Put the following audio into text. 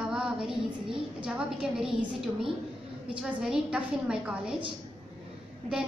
Java very easily. Java became very easy to me, which was very tough in my college. Then